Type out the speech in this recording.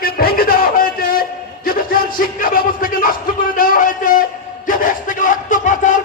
ভেঙে দেওয়া হয়েছে, যে দেশের শিক্ষা ব্যবস্থাকে নষ্ট করে দেওয়া হয়েছে, যে দেশ থেকে অর্থ পাচার।